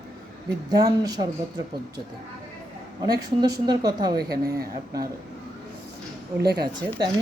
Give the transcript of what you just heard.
বিদ্বান সর্বত্র পূজ্যতে। অনেক সুন্দর সুন্দর কথাও এখানে আপনার উল্লেখ আছে। তাই আমি।